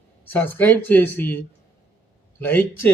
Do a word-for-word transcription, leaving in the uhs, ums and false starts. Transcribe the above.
Subscribe చేసి like చేయండి.